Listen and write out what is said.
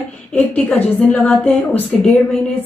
एक टीका जिस दिन लगाते हैं उसके 1.5 महीने।